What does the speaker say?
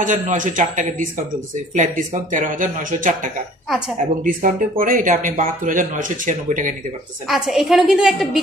904 টাকা ডিসকাউন্ট চলতেছে, flat discount 13,904 টাকা। এবং ডিসকাউন্টের পরে এটা আপনি 72,996 টাকায় নিতে পারতেছেন। আচ্ছা, এখানেও কিন্তু একটা।